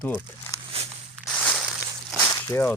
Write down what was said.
Тут. Ще.